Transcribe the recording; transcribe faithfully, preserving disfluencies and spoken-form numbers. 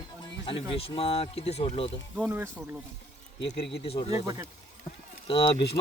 आणि भीष्मा किती सोडलं होतं? दोन वेळेस सोडलं होतं. एकरी किती सोडलं होतं? एक बकेट. तर भीष्मा.